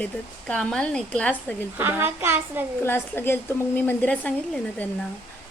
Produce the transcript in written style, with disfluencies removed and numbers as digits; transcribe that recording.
तर कामाला नाही, क्लासला गेलतो. हा, क्लासला. क्लासला गेलतो. मग मी मंदिरात सांगितले ना त्यांना.